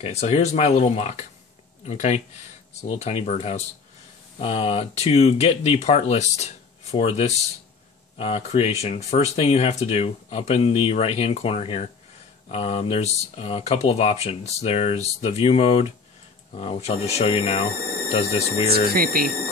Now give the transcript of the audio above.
Okay, so here's my little MOC. Okay, it's a little tiny birdhouse. To get the part list for this creation, first thing you have to do, up in the right-hand corner here, there's a couple of options. There's the view mode, which I'll just show you now. Does this weird It's creepy.